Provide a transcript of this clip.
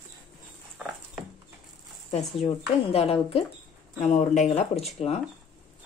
பிசைஞ்சு விட்டு இந்த அளவுக்கு நம்ம உருண்டைகளாக பிடிச்சிக்கலாம்.